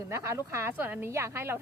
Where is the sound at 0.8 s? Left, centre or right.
Right.